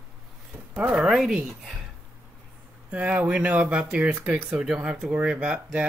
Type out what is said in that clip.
Alrighty. We know about the earthquake, so we don't have to worry about that.